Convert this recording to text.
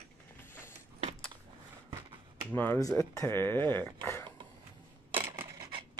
Mars Attack.